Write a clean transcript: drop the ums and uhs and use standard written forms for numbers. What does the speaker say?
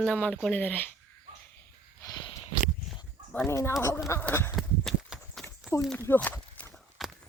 ಮಾಡ್ಕೊಂಡಿದ್ದಾರೆ. ಬನ್ನಿ, ನಾವು ಹೋಗೋಣ. ಅಯ್ಯೋ.